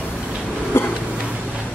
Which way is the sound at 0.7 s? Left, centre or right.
Left.